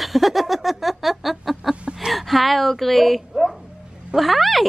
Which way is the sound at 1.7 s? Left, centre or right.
Right.